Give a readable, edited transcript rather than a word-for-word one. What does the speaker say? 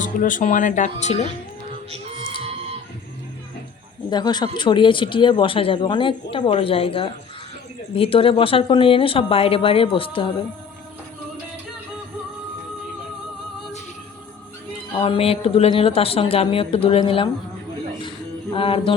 গুলো সমানে ডাকছিল। দেখো সব ছড়িয়ে ছিটিয়ে বসা যাবে, অনেকটা বড় জায়গা। ভিতরে বসার কোনো ইয়ে নেই, সব বাইরে বাইরে বসতে হবে। আমার মেয়ে একটু তুলে নিল, তার সঙ্গে আমিও একটু তুলে নিলাম। আর।